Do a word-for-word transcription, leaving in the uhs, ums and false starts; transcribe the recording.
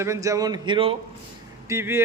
যেমন hero, TV.